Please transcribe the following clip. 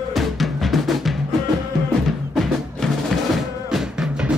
(no speech)